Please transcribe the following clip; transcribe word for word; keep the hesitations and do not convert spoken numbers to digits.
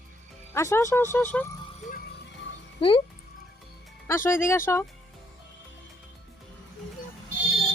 আসো আসো আসো আসো। হুম, আসো, এদিকে আসো।